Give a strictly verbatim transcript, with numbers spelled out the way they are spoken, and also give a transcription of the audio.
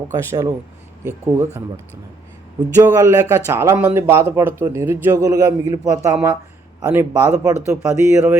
అవకాశాలు ఎక్కువగా కనబడుతున్నాయి. ఉద్యోగాలు లేక చాలామంది బాధపడుతూ నిరుద్యోగులుగా మిగిలిపోతామా అని బాధపడుతూ పది ఇరవై.